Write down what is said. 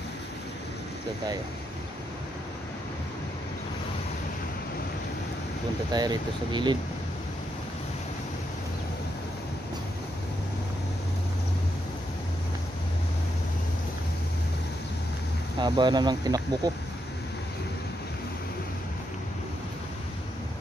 Dito tayo. Punta tayo rito sa gilid. Haba na ng tinakbo ko.